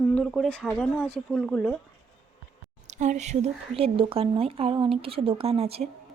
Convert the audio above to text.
সুন্দর করে সাজানো আছে ফুলগুলো। আর শুধু ফুলের দোকান নয়, আরও অনেক কিছু দোকান আছে।